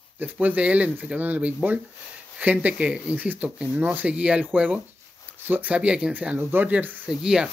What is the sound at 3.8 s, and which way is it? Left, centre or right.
Speech, right.